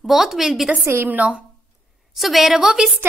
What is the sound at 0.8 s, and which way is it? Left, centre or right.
Speech, right.